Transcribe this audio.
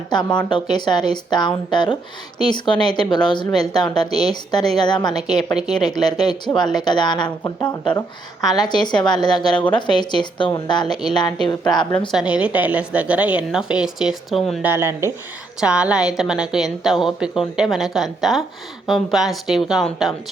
Amount ఒకేసారి ఇస్తూ ఉంటారు. తీసుకొని అయితే బ్లౌజులు వెళ్తూ ఉంటారు. వేస్తారు కదా మనకి ఎప్పటికీ రెగ్యులర్గా ఇచ్చే వాళ్ళే కదా అని అనుకుంటూ ఉంటారు. అలా చేసే వాళ్ళ దగ్గర కూడా ఫేస్ చేస్తూ ఉండాలి. ఇలాంటి ప్రాబ్లమ్స్ అనేది టైలర్స్ దగ్గర ఎన్నో ఫేస్ చేస్తూ ఉండాలండి. చాలా అయితే మనకు ఎంత ఓపిక ఉంటే మనకు అంత పాజిటివ్గా ఉంటాం.